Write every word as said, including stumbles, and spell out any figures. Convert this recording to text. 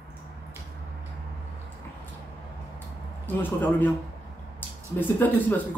Moi, je préfère le mien. Mais c'est peut-être aussi parce que